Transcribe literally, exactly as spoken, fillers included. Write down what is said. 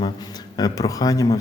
Проханнями.